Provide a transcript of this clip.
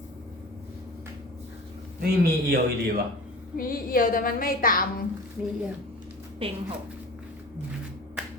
นี่มีเอียวอีดีวะ มีเอียวแต่มันไม่ต่ มีเอียว เต็งหก